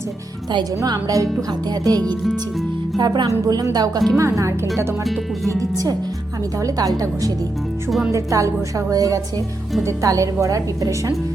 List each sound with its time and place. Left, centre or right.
0.9 s music: right
3.0 s speech: right
3.4 s music: right
4.2 s speech: right
5.5 s music: right
7.9 s speech: centre
8.1 s music: right